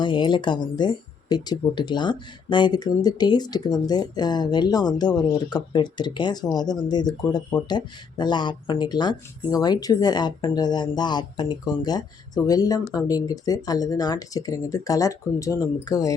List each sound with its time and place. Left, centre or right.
0.0 s speech: centre